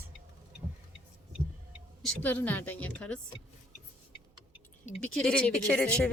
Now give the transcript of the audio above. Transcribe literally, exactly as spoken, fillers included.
Işıkları nereden yakarız? Bir kere Bir, bir kere çevirirsek.